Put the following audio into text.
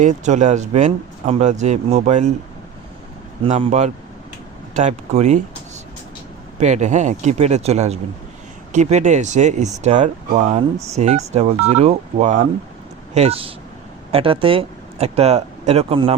চলে আসবেন। আমরা যে mobile number type করি প্যাডে, হ্যাঁ, কিপ্যাডে চলে আসবেন। কিপ্যাডে এসে *16001# এটাতে একটা এরকম।